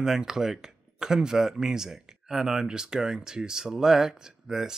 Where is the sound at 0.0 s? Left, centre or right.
Centre.